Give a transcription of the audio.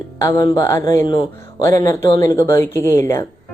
അവൻ പറയുന്നു, ഒരനർത്ഥവും നിനക്ക് ഭവിക്കുകയില്ല.